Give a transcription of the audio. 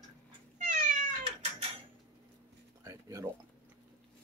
はい、やろう。